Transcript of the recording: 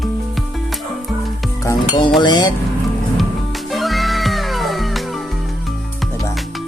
Kangkong ulit. Diba?